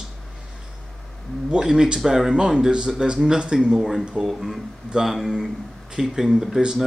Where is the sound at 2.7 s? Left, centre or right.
Right.